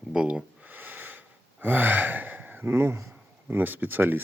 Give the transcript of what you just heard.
Було. Ах, ну, не спеціаліст.